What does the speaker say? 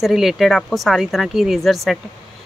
से रिलेटेड आपको सारी तरह की इरेजर सेट।